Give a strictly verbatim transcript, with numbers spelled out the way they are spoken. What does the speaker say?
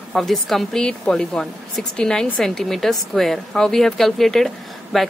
of this complete polygon, sixty-nine centimeter square. How we have calculated? By